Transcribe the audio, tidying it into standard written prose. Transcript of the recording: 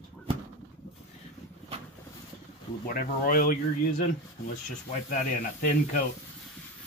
Whatever oil you're using, and let's just wipe that in, a thin coat.